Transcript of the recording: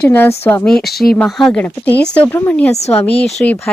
Swami, Shri Mahaganapati, Subrahmanya Swami, Shri.